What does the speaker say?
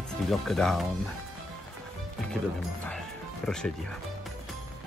Di lockdown. E che dobbiamo fare? Procediamo.